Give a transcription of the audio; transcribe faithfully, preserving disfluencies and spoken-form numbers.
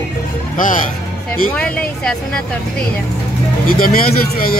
Ah, Se y, muele y se hace una tortilla. Y también hace.